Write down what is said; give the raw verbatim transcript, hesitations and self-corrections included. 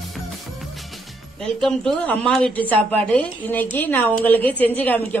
Welcome to அம்மா வீட்டு சாப்பாடு. இன்னைக்கு நான் உங்களுக்கு செஞ்சு காமிக்க.